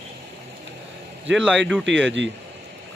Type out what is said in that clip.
ये light duty है जी।